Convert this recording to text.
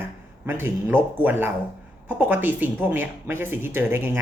มันถึงรบกวนเรา เพราะปกติสิ่งพวกนี้ไม่ใช่สิ่งที่เจอได้ง่ายๆ